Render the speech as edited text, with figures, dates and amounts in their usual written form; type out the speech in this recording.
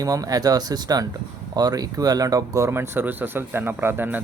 As a assistant or equivalent of government service असेल त्यांना प्राधान्य.